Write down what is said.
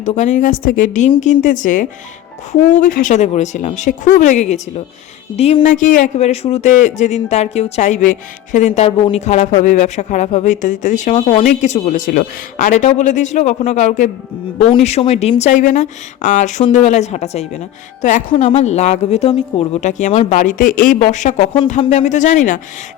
দোকানির কাছ থেকে ডিম কিনতে চেয়ে খুবই ফ্যাসাদে পড়েছিলাম। সে খুব রেগে গেছিলো। ডিম নাকি একেবারে শুরুতে যেদিন তার কেউ চাইবে সেদিন তার বউনি খারাপ হবে, ব্যবসা খারাপ হবে ইত্যাদি ইত্যাদি। সে আমাকে অনেক কিছু বলেছিল। আর এটাও বলে দিয়েছিল কখনো কাউকে বউনির সময় ডিম চাইবে না, আর সন্ধেবেলায় ঝাঁটা চাইবে না। তো এখন আমার লাগবে, তো আমি করবোটা কি? আমার বাড়িতে এই বর্ষা কখন থামবে আমি তো জানি না।